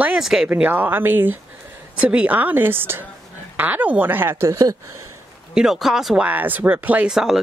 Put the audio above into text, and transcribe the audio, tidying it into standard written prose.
Landscaping, y'all. I mean, to be honest, I don't want to have to, you know, cost-wise, replace all of